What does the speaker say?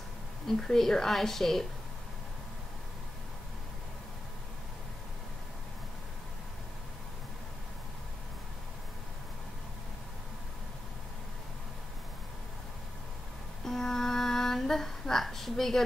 And create your eye shape. And that should be good.